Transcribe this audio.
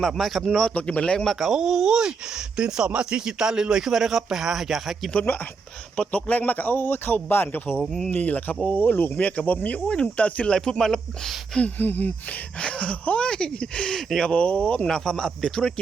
มากมายครับเนาะ ตกยามมื้อแลงมากะ โอ้ย ตื่นเช้ามาสีขี้ตารวยๆ ขึ้นมาแล้วครับ ไปหาอยากหากินเพิ่นว่า พอตกแลงมากะ โอ้ย เข้าบ้านครับผม นี่แหละครับ โอ้ย ลูกเมียก็บ่มี โอ้ย น้ำตาสิไหล พูดมาแล้ว โอ้ย นี่ครับผม นะ พามาอัปเดตธุรกิจ